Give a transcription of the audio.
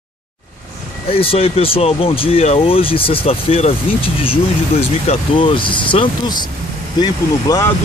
É isso aí, pessoal. Bom dia. Hoje, sexta-feira, 20 de junho de 2014. Santos, tempo nublado.